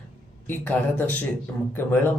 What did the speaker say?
ಈ ಕಾರ್ಯದರ್ಶಿ ಮುಖ್ಯ ಮಹಿಳಾ.